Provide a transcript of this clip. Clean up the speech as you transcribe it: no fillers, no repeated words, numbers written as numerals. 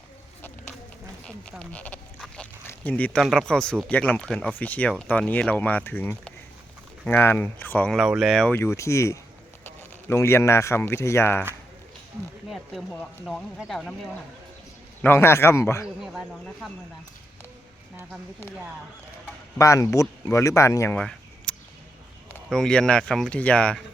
ร้านส้มตำ ยินดีต้อนรับเข้าสู่เปียกลำเพลิน Official ตอนนี้เรามาถึงงานของเราแล้วอยู่ที่โรงเรียนนาคำวิทยา แม่เติมหัวน้องให้เขาเจ้าน้ำเร็วค่ะ น้องนาคำบ่ เออแม่ว่าน้องนาคำเหมือนกันนาคำวิทยา บ้านบุตรบ่หรือบ้านอิหยังวะ โรงเรียนนาคำวิทยา